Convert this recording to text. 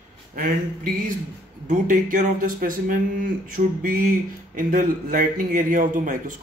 And please do take care of the specimen should be in the lightning area of the microscope.